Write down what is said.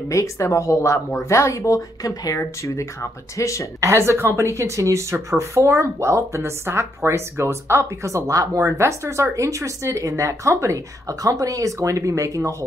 Makes them a whole lot more valuable compared to the competition. As a company continues to perform, well, then the stock price goes up because a lot more investors are interested in that company. A company is going to be making a whole